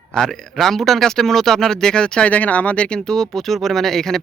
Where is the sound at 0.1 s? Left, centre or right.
Centre.